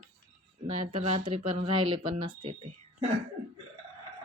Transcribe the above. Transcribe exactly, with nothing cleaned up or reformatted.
नाही तर रात्री पण राहिले पण नसते ते.